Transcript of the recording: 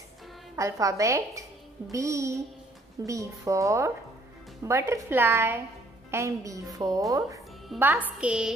Alphabet B. B for butterfly and B for basket.